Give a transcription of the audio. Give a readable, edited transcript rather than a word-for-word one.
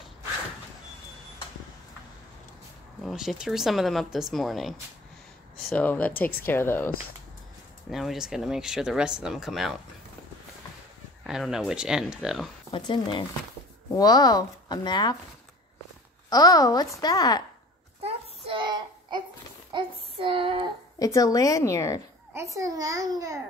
Well, she threw some of them up this morning, so that takes care of those. Now we just got to make sure the rest of them come out. I don't know which end, though. What's in there? Whoa, a map. Oh, what's that? It's a lanyard. It's a lanyard.